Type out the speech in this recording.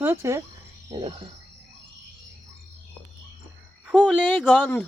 হয়েছে, দেখো ফুলে গন্ধ।